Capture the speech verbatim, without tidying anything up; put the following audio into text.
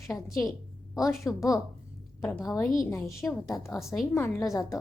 अशुभ प्रभावही नाहीसे होतात असंही मानलं जातं.